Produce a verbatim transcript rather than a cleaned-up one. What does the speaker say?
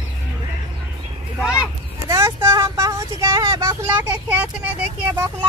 दोस्तों हम पहुंच गए हैं बकुला के खेत में। देखिए बकुला।